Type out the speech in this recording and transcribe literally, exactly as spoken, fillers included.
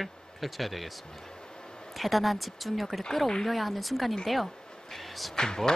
펼쳐야 되겠습니다. 대단한 집중력을 끌어올려야 하는 순간인데요. 스핀볼.